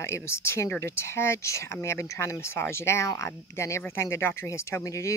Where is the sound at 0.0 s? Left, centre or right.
Left.